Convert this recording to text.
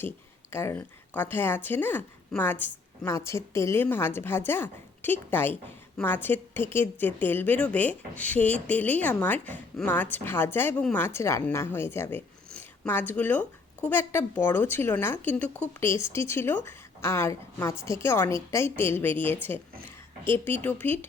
কারণ কথায় আছে না, মাছের তেলে মাছ ভাজা, ঠিক তাই মাছের থেকে যে তেল বেরোবে সেই তেলেই আমার মাছ ভাজা এবং মাছ রান্না হয়ে যাবে। মাছগুলো খুব একটা বড় ছিল না, কিন্তু খুব টেস্টি ছিল আর মাছ থেকে অনেকটাই তেল বেরিয়েছে। এপিট ওপিট।